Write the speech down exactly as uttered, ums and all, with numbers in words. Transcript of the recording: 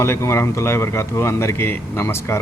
అలైకుం వరహమతుల్లాహి వబరకాతుహు. అందరికీ నమస్కారం.